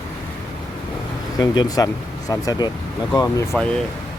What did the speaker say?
เครื่องยนต์สั่นสั่นสะดุดแล้วก็มีไฟ